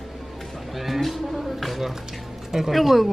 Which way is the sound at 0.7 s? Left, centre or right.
Centre.